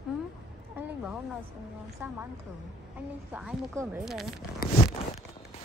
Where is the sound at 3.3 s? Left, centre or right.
Centre.